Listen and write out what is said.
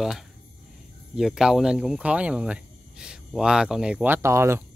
Vừa câu nên cũng khó nha mọi người. Wow, con này quá to luôn.